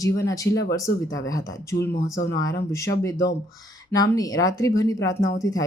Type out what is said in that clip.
જીવનના છેલ્લા વર્ષો વિતાવ્યા હતા. ઝૂલ મહોત્સવનો આરંભ શબ એ દોમ નામની રાત્રિભરની પ્રાર્થનાઓથી થાય.